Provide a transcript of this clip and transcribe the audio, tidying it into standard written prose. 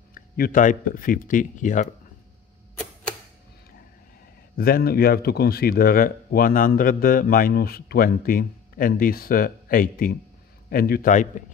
You type 50 here. Then you have to consider 100 minus 20 and this 80, and you type.